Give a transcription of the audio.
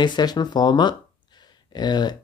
Organisational form.